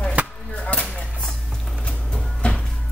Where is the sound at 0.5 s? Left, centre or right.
Left.